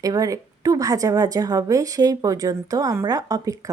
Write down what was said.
এবার একটু ভাজা ভাজা হবে সেই পর্যন্ত আমরা অপেক্ষা।